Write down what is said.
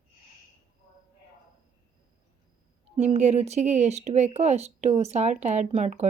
ನಿಮಗೆ ರುಚಿಗೆ ಎಷ್ಟು ಬೇಕೋ ಅಷ್ಟು ಸಾಲ್ಟ್ ಆ್ಯಡ್ ಮಾಡ್ಕೊಳ್ಳಿ.